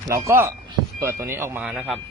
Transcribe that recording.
เราก็เปิดตัวนี้ออกมานะครับ